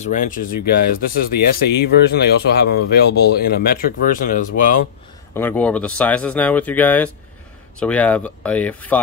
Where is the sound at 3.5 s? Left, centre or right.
Left.